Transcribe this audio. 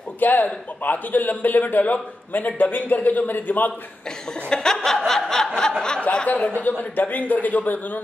वो क्या है, बाकी जो लंबे लंबे डायलॉग मैंने डबिंग करके जो मेरे दिमाग 4-4 घंटे जो मैंने डबिंग करके जो उन्होंने।